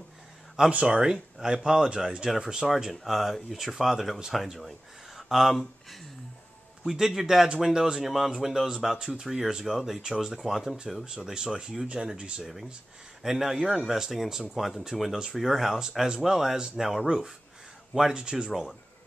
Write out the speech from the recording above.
I'm sorry. I apologize. Jennifer Sargent. It's your father that was Heinzerling. We did your dad's windows and your mom's windows about 2-3 years ago. They chose the Quantum 2, so they saw huge energy savings. And now you're investing in some Quantum 2 windows for your house, as well as now a roof. Why did you choose Roland?